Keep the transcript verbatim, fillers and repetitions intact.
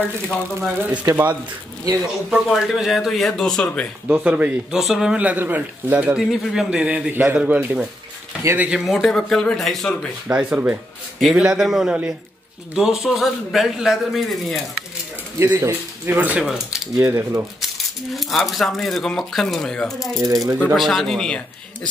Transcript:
Quality दिखाऊं तो मैं अगर इसके बाद ये ऊपर क्वालिटी में जाए तो ये है दो सौ रुपए। दो सौ रुपए की, दो सौ रुपए में leather belt, leather नहीं फिर भी हम दे रहे हैं। देखिए लेदर क्वालिटी में ये देखिए मोटे बक्कल में ढाई सौ रुपए। ढाई सौ रुपए ये भी लेदर में होने वाली है। दो सौ sir belt leather में ही देनी है। ये देखिए रिवर्सेबल, ये देख लो आपके सामने, ये देखो मक्खन घूमेगा, ये देख लो, कोई परेशानी नहीं है।